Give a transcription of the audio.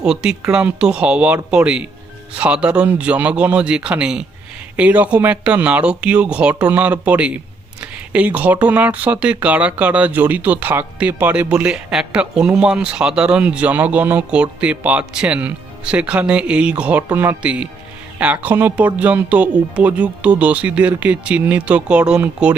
অতিক্রান্ত হওয়ার পরে সাধারণ জনগণও যেখানে এইরকম একটা নারকীয় ঘটনার পরে এই ঘটনার সাথে কারা কারা জড়িত থাকতে পারে বলে একটা অনুমান সাধারণ জনগণও করতে পারছেন, সেখানে এই ঘটনাতে এখনও পর্যন্ত উপযুক্ত দোষীদেরকে চিহ্নিতকরণ করে।